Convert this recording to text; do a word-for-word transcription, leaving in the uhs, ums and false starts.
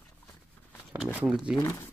Ich habe ja schon gesehen.